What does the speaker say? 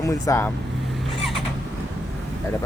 23,000 เดี๋ยว